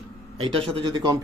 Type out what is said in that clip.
এইটার সাথে যদি।